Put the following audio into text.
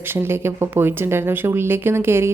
സെക്ഷനിലേക്കൊക്കെ പോയിട്ടുണ്ടായിരുന്നു. പക്ഷേ ഉള്ളിലേക്കൊന്നും കയറി.